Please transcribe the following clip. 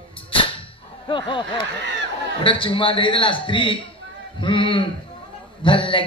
ଗୋଟେ ଚୁମା ଦେଇଦେଲା ସ୍ତ୍ରୀ। ହୁଁ, ଭଲ।